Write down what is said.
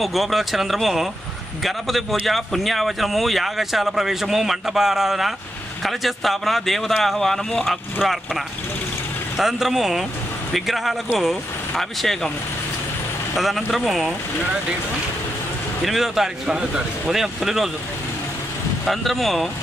గోప్రదక్షిణంతరము గణపతి పూజ, పుణ్యావచనము, యాగశాల ప్రవేశము, మంటపారాధన, కలశ స్థాపన, దేవతాహ్వానము, అగ్రార్పణ. తదనంతరము విగ్రహాలకు అభిషేకము. తదనంతరము 8వ తారీఖు ఉదయం తొలి రోజు. తదనంతరము.